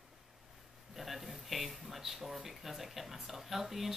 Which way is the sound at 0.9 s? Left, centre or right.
Centre.